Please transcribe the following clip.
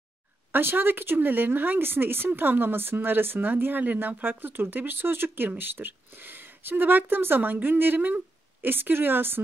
Aşağıdaki cümlelerin hangisinde isim tamlamasının arasına diğerlerinden farklı türde bir sözcük girmiştir? Şimdi baktığım zaman günlerimin eski rüyasında.